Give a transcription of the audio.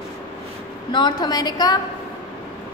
North America.